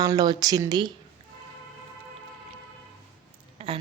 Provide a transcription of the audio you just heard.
లో వచ్చింది.